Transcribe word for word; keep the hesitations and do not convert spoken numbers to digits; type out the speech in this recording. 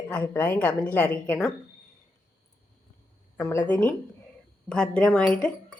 അഭിപ്രായം കമൻറ്റിൽ അറിയിക്കണം. നമ്മളതിനി ഭദ്രമായിട്ട്.